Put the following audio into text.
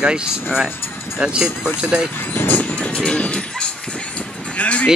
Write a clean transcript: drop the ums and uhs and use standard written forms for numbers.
Guys, alright. That's it for today. Okay.